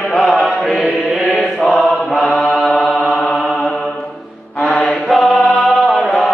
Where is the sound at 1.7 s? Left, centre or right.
Centre.